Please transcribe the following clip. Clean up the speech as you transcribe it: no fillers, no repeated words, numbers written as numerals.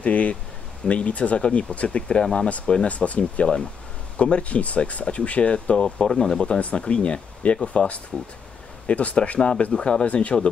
Ty nejvíce základní pocity, které máme spojené s vlastním tělem. Komerční sex, ať už je to porno nebo tanec na klíně, je jako fast food. Je to strašná bezduchá verze něčeho.